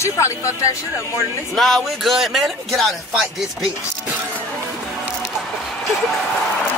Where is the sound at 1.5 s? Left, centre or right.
Centre.